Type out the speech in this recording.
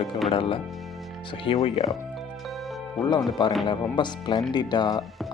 எடுக்க விடலை. So here we go. உள்ளே வந்து பாருங்களேன், ரொம்ப ஸ்ப்ளெண்டிட்டாக.